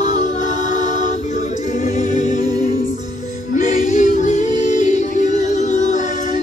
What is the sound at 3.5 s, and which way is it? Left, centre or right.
Music, left.